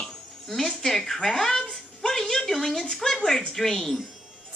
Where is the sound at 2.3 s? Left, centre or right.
Left.